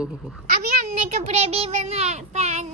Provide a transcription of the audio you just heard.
अभी हमने कपड़े भी पहन।